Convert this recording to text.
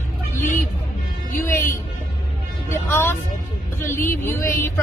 Leave UAE. They asked to leave UAE.